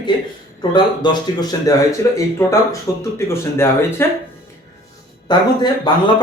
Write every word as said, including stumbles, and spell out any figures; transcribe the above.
Total দশটি question দেওয়া হয়েছিল। এই টোটাল সত্তরটি কোশ্চেন দেওয়া হয়েছে। তার মধ্যে বাংলা।